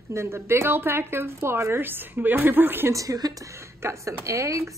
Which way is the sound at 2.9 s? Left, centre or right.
Right.